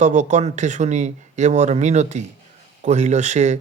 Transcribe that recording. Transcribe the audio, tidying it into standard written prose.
তব কণ্ঠে শুনি এ মোর মিনতি। কহিল সে।